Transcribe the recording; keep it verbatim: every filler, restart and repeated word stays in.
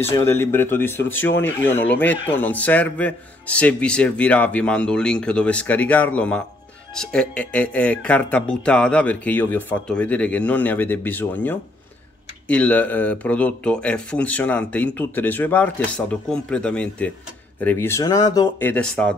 Bisogno del libretto di istruzioni, io non lo metto, non serve. Se vi servirà vi mando un link dove scaricarlo, ma è, è, è carta buttata perché io vi ho fatto vedere che non ne avete bisogno. Il eh, prodotto è funzionante in tutte le sue parti, è stato completamente revisionato ed è stato